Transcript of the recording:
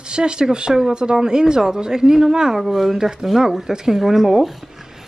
60 of zo wat er dan in zat. Dat was echt niet normaal gewoon. Ik dacht, nou, dat ging gewoon helemaal op.